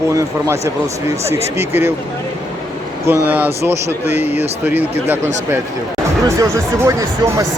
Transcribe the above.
Повна інформація про всіх спікерів, зошити і сторінки для конспектів. Друзі, вже сьогодні 7.